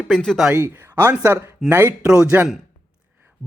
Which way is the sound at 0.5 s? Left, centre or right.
Right.